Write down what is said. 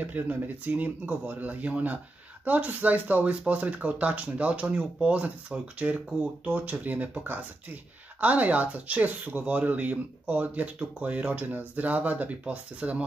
Prirodnoj medicini, govorila je ona. Da li će se zaista ovo ispostaviti kao tačno i da li će oni upoznati svoju kćerku, to će vrijeme pokazati. Ana i Aca često su govorili o djetetu koje je rođena zdrava, da bi posle 7